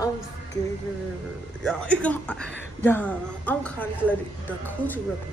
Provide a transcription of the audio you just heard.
I'm scared. Y'all, I'm calling this lady the coochie ripper.